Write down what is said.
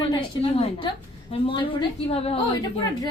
আসছে না হয় না, মনে হয় কিভাবে হবে। এটা পুরো।